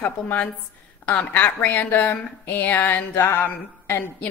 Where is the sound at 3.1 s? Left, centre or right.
Left.